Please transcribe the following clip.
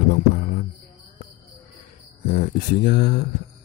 Gerbang Palalan. Nah, isinya.